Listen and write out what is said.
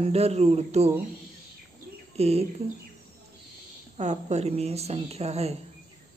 √2 एक अपरिमेय संख्या है।